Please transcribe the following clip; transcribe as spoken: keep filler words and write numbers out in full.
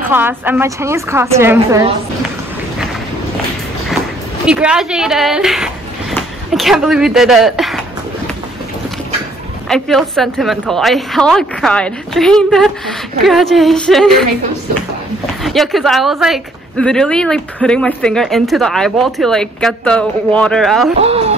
Class and my Chinese classroom first. We graduated. I can't believe we did it. I feel sentimental. I hella cried during the graduation. Your makeup's so fun. Yeah, because I was like literally like putting my finger into the eyeball to like get the water out.